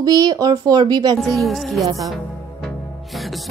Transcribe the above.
2B और 4B pencil use किया था।